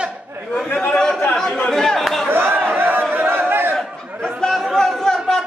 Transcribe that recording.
Qizlari bor zo'r.